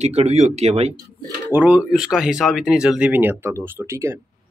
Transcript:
कड़वी होती है भाई, और वो उसका हिसाब इतनी जल्दी भी नहीं आता दोस्तों, ठीक है।